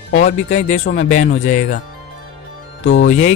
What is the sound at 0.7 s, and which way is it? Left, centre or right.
Speech, left.